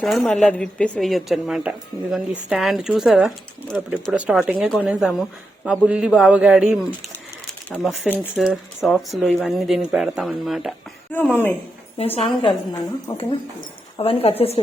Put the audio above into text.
మళ్ళీ అది విప్పేసి వేయొచ్చు అనమాట. ఇదిగోండి ఈ స్టాండ్ చూసారా, అప్పుడు స్టార్టింగే కొనేసాము. మా బుల్లి బావగాడి మఫిన్స్, సాక్స్లు ఇవన్నీ దీనికి పెడతామన్నమాట. ఇదిగో మమ్మీ, నేను స్నానంకి వెళ్తున్నాను, ఓకేనా? అవన్నీ కట్ చేసి.